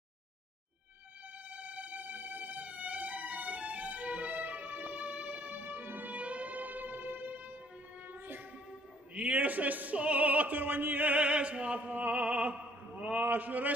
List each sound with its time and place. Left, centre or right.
1.5 s music: right
9.1 s opera: right
11.9 s speech: right